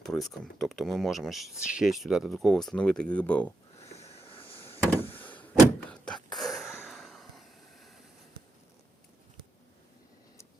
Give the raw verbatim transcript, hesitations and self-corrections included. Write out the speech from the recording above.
Вприском. Тобто ми можемо ще сюди додатково встановити Г Б О. Так.